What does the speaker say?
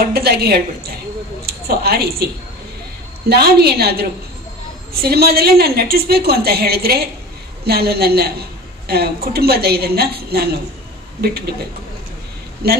ದೊಡ್ಡದಾಗಿ ಹೇಳ್ಬಿಡ್ತಾರೆ. ಸೊ ಆ ರೀತಿ ನಾನು ಏನಾದರೂ ಸಿನಿಮಾದಲ್ಲೇ ನಾನು ನಟಿಸಬೇಕು ಅಂತ ಹೇಳಿದರೆ ನಾನು ನನ್ನ ಕುಟುಂಬದ ಇದನ್ನು ನಾನು ಬಿಟ್ಟುಬಿಡಬೇಕು. ನನ್ನ.